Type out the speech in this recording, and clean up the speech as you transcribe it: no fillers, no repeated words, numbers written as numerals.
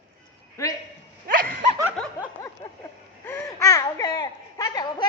เฮ้ย อ่ะโอเค ถ้าเกิดว่าเพื่อน